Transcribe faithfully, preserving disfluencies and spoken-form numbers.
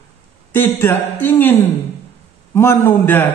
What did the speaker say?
Tidak ingin menunda.